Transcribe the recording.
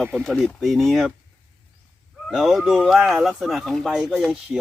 ผลผลิตปีนี้ครับ แล้วดูว่าลักษณะของใบก็ยังเขียว